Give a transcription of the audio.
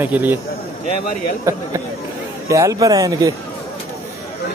के लिए। ये हमारी हेल्प करने के लिए। हेल्पर हैं इनके।